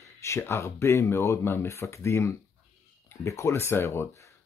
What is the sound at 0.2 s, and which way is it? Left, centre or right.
Speech, left.